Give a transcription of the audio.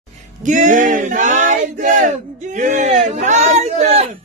Günaydın. Günaydın.